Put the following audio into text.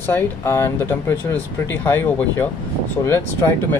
Side, and the temperature is pretty high over here. So let's try to measure.